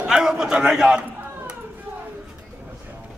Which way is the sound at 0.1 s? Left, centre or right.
Centre.